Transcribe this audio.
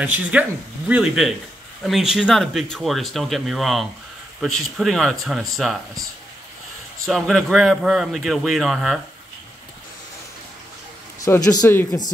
And she's getting really big. I mean, she's not a big tortoise, don't get me wrong, but she's putting on a ton of size. So I'm gonna grab her, I'm gonna get a weight on her. So just so you can see.